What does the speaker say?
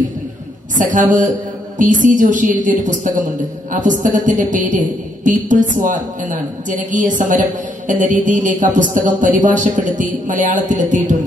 സഖാവ് PC Joshi എഴുതിയൊരു പുസ്തകമുണ്ട്. ആ പുസ്തകത്തിന്റെ പേര് പീപ്പിൾസ് വാർ എന്നാണ്. ജനകീയ സമരം എന്ന രീതിയിലേക്ക് ആ പുസ്തകം പരിഭാഷപ്പെടുത്തി മലയാളത്തിലെത്തിയിട്ടുണ്ട്.